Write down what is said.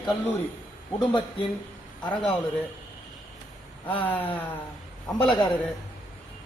கல்லூரி குடும்பத்தின் அறங்காவலர், அம்பலக்காரர்.